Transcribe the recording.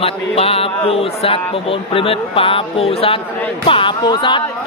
ប៉ាពោធិ៍សាត់បងប្អូនប្រិមិត្ត ប៉ាពោធិ៍សាត់ ប៉ាពោធិ៍សាត់។